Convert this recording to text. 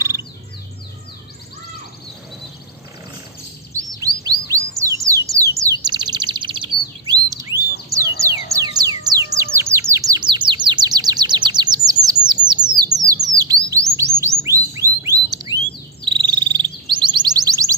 (no speech)